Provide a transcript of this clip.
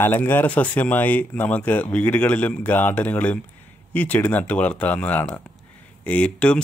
അലങ്കാര സസ്യമായി നമുക്ക് വീടുകളിലും ഗാർഡനുകളിലും ഈ ചെടി നട്ടു വളർത്താവുന്നതാണ്. ഏറ്റവും